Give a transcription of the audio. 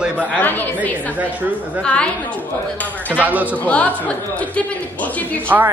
But I don't know, Megan, is that true? Is that true? I'm a Chipotle lover. Because I love Chipotle too. To dip your chips. All right.